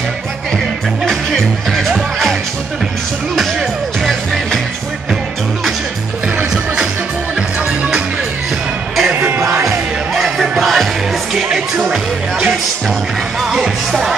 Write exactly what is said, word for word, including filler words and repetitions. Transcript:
Like an new kid, inch by inch with a new solution. Transmit hits with no delusion. The feeling's irresistible and that's how we move it. Everybody, everybody, let's get into it. Get started, get started.